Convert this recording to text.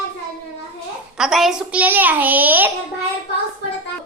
आता हे सुकलेले आहेत. तर बाहेर पाऊस पडत आहे.